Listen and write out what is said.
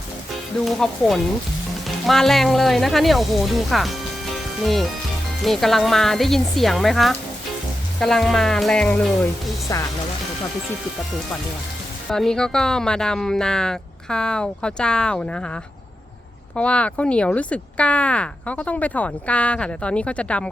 ดูเขาฝนมาแรงเลยนะคะ เนี่ยโอ้โหดูค่ะ นี่ นี่กำลังมาได้ยินเสียงไหมคะกำลังมาแรงเลยอุตส่าห์แล้วว่าเดี๋ยวพาไปซีปิดประตูก่อนดีกว่าตอนนี้เขาก็มาดำนาข้าวข้าวเจ้านะคะ เพราะว่าข้าวเหนียวรู้สึกกล้าเขาก็ต้องไปถอนกล้าค่ะ แต่ตอนนี้เขาจะดำ